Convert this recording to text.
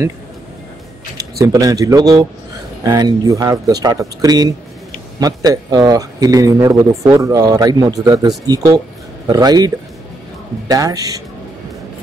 Simple Energy logo and you have the startup screen. ಮತ್ತೆ ಇಲ್ಲಿ ನೀವು ನೋಡ್ಬೋದು four ride modes ಇದೆ. This eco, ride, dash.